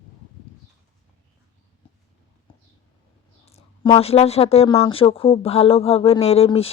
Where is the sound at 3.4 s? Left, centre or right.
Left.